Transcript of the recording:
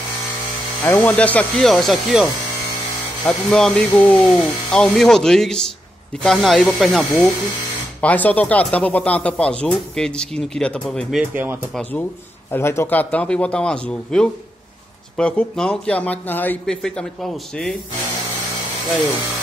Aí uma dessa aqui, ó, essa aqui, ó. Vai pro meu amigo Almir Rodrigues, de Carnaíba, Pernambuco. Vai só tocar a tampa, botar uma tampa azul, porque ele disse que não queria tampa vermelha, que é uma tampa azul. Aí ele vai tocar a tampa e botar um azul, viu? Se preocupe não, que a máquina vai perfeitamente para você. E aí, eu.